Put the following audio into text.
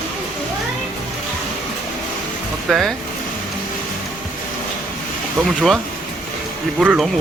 어때? 너무 좋아? 이 물을 너무